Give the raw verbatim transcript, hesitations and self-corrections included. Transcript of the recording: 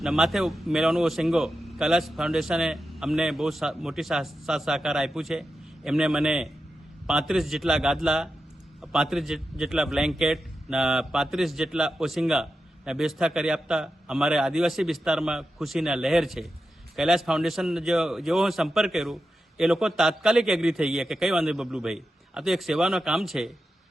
ને માથે મેળવવાનું ઓશિંગો કૈલાસ ફાઉન્ડેશને અમને બહુ સા- મોટી સાથ સાથ સહકાર આપ્યું છે. એમને મને પાંત્રીસ જેટલા ગાદલા, પાંત્રીસ જેટલા બ્લેન્કેટ ના પાંત્રીસ જેટલા ઓશિંગા ના વ્યવસ્થા કરી આપતા અમારે આદિવાસી વિસ્તારમાં ખુશીના લહેર છે. કૈલાસ ફાઉન્ડેશન જો જેવો હું સંપર્ક કર્યું, એ લોકો તાત્કાલિક એગ્રી થઈ ગયા કે કંઈ વાંધો નહીં બબલુભાઈ, આ તો એક સેવાનું કામ છે.